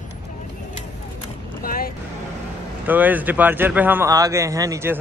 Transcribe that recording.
तो इस डिपार्चर पे हम आ गए हैं नीचे।